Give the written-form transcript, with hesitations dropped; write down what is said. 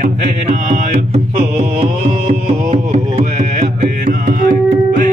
Oh.